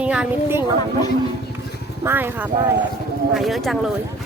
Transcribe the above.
มีงาน meeting เนาะ ไม่ค่ะไม่มาเยอะจังเลย